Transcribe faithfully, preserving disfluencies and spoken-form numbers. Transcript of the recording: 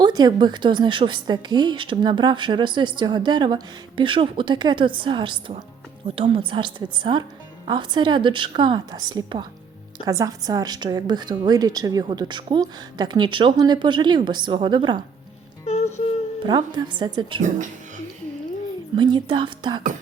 От якби хто знайшовся такий, щоб, набравши роси з цього дерева, пішов у таке-то царство. У тому царстві цар, а в царя дочка та сліпа. Казав цар, що якби хто вилічив його дочку, так нічого не пожалів би свого добра. Правда все це чула. Мені дав так.